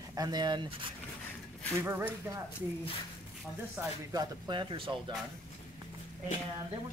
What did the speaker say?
And then we've already got on this side, we've got the planters all done. And then we're